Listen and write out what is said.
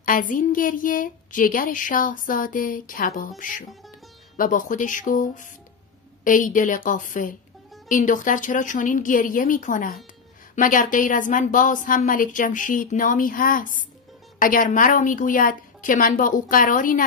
از این گریه جگر شاهزاده کباب شد و با خودش گفت: ای دل غافل، این دختر چرا چنین گریه می کند؟ مگر غیر از من باز هم ملک جمشید نامی هست؟ اگر مرا می گوید که من با او قراری.